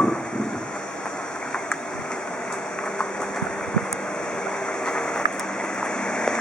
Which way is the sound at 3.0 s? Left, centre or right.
Centre.